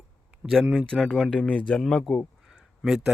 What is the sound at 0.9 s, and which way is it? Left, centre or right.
Speech, centre.